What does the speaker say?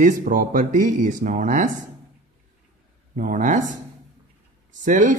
This property is known as self.